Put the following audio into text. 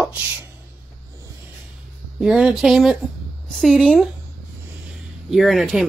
Your entertainment seating, your entertainment.